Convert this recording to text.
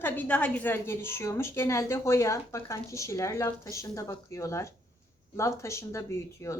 Tabii daha güzel gelişiyormuş. Genelde hoya bakan kişiler lav taşında bakıyorlar. Lav taşında büyütüyorlar.